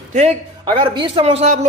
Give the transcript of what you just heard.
ठीक, अगर 20 समोसा आप लोग।